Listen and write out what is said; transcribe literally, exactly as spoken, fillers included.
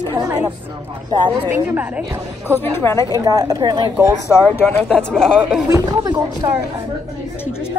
Kind of in a bad Cole's being dramatic. Cole's being dramatic and got apparently a gold star. Don't know what that's about. We can call the gold star um, teacher's pet.